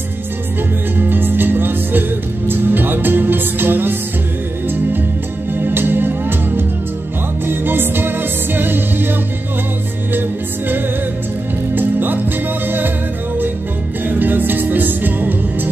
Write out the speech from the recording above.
Nos momentos de prazer, amigos para sempre. Amigos para sempre é o que nós iremos ser, na primavera ou em qualquer das estações.